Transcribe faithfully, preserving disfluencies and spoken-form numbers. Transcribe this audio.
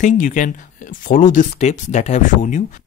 Thing, you can follow the steps that I have shown you.